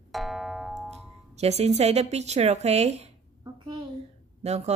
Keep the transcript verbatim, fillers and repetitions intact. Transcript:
Just inside the picture, okay? Okay. Don't